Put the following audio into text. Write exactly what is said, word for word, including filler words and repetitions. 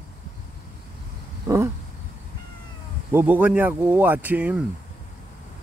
어? 뭐 먹었냐고 아침.